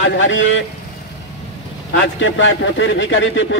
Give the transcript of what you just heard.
কাজ হারিয়ে আজকে প্রায় পথের ভিখারিতে।